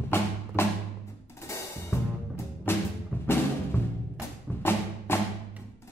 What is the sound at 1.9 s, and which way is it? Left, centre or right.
Music, left.